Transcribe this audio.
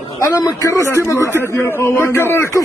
أنا ما نكررش كيما قلت لك، ما نكرر لكمش.